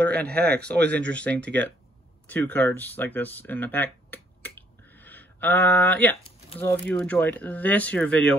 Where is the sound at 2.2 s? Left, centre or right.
Centre.